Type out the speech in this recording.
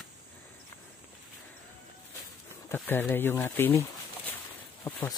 Tegalayu Ngatini apa?